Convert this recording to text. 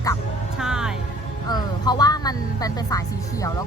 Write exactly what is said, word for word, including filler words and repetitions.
กลับ ใช่ เออ เพราะว่ามันเป็นเป็นสายสีเขียวแล้ว